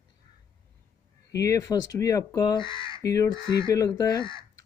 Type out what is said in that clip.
ये फर्स्ट भी आपका पीरियड 3 पे लगता है।